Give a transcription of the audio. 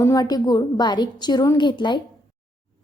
2 वाटी गूळ बारीक चिरून घेतलाय.